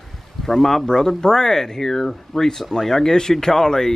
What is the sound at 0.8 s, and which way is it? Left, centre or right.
Speech, left.